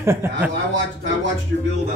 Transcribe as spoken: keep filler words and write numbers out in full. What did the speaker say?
Yeah, I, I watched I watched your build.